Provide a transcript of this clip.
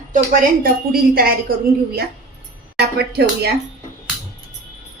तोपर्यंत पुढील तयारी करून घेऊया. तापत ठेवूया.